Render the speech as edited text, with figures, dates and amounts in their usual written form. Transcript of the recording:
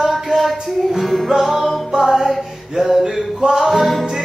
แขกทิ้งเราไป อย่าลืมความจริง